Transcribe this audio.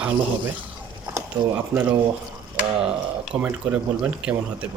ভালো হবে। তো আপনারাও কমেন্ট করে বলবেন কেমন হতে পারে।